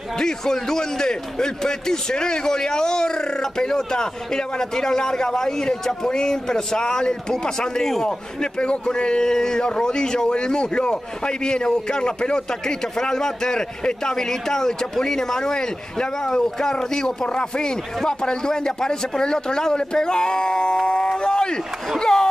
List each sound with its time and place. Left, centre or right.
0.2 s a man's voice: centre
8.4 s speech: left